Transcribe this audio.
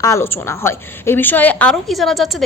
আলোচনা হয়। এ বিষয়ে আরও কি জানা যাচ্ছে?